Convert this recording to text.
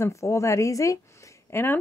Fall that easy. And I'm